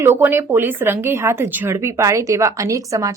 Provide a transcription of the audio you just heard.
લોકોને પોલીસ રંગે હાથ ઝડપી પાડે તેવા અનેક સમાચાર.